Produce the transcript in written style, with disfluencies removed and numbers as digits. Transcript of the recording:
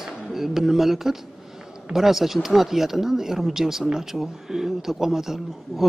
ብንመለከት በራሳችን ጥናት እያጠናን እርምጃ የወሰድናቸው ተቋማት አሉ።